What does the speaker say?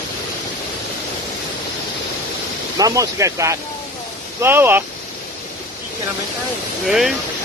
Mum wants to go fast. Slower. Really?